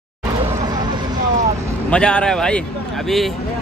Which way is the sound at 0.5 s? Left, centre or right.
Centre.